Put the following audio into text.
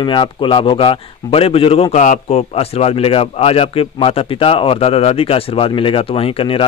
में आपको लाभ होगा। बड़े बुजुर्गों का आपको आशीर्वाद मिलेगा। आज आपके माता पिता और दादा दादी का आशीर्वाद मिलेगा। तो वहीं कन्या।